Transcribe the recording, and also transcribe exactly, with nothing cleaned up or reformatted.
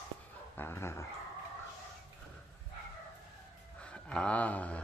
À. À.